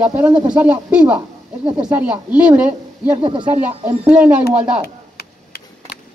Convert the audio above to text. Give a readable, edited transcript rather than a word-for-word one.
Pero es necesaria viva, es necesaria libre y es necesaria en plena igualdad.